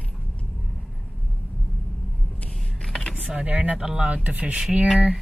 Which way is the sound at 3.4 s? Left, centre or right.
Right.